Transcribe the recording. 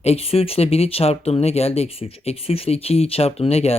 Eksi 3 ile 1'i çarptım, ne geldi? Eksi 3. Eksi 3 ile 2'yi çarptım, ne geldi?